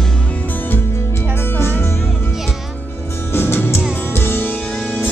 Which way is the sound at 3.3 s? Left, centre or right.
Left.